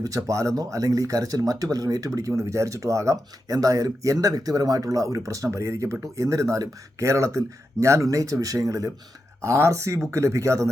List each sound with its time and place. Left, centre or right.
0.2 s speech: right